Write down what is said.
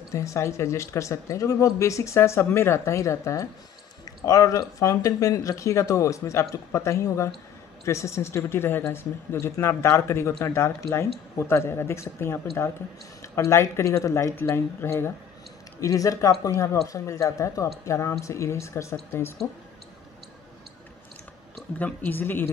सकते हैं, size adjust कर सकते हैं, जो कि बहुत बेसिक सा है, सब में रहता ही रहता है। और फाउंटेन पेन रखिएगा तो इसमें आपको पता ही होगा प्रेशर सेंसिटिविटी रहेगा इसमें, जो जितना आप डार्क करिएगा उतना डार्क लाइन होता जाएगा। देख सकते हैं यहाँ पे डार्क है, और लाइट करिएगा तो लाइट लाइन रहेगा। इरेजर का आपको यहाँ पे ऑप्शन मिल जाता है, तो आप आराम से इरेज कर सकते हैं इसको, तो एकदम ईजिली।